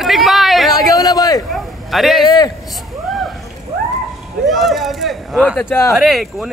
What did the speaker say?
कार्तिक भाई. आगे हो ना भाई. अरे. ओ चाचा. अरे कोण?